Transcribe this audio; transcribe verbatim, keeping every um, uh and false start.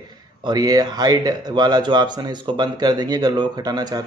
और ये हाइड वाला जो ऑप्शन है इसको बंद कर देंगे अगर लॉक हटाना चाहते।